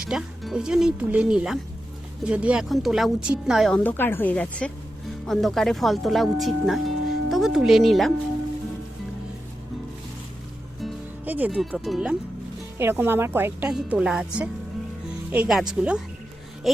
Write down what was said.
ওই জন্যই তুলে নিলাম। যদিও এখন তোলা উচিত নয়, অন্ধকার হয়ে গেছে, অন্ধকারে ফল তোলা উচিত নয়, তবু তুলে নিলাম। এই যে দুটো তুললাম, এরকম আমার কয়েকটাই তোলা আছে এই গাছগুলো।